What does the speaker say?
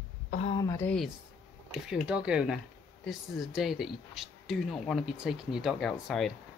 Oh my days. If you're a dog owner, this is a day that you just do not want to be taking your dog outside.